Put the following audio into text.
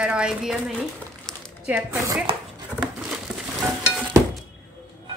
आएगी या नहीं, चेक करके।